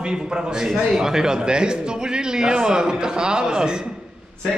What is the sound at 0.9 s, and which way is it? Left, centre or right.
A man's voice, centre.